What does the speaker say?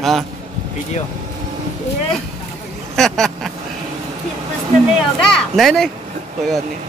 हाँ। वीडियो। फिर कुछ तो नहीं होगा? नहीं, नहीं, कोई बात नहीं।